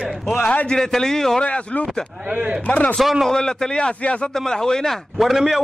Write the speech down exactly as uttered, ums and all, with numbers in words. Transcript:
Oo ahaa jiray taliyihii hore asluubta, marna soo noqday la taliyaha siyaasadda madaxweynaha. Warnimiya.